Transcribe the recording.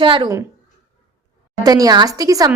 అతని ఆస్తికి.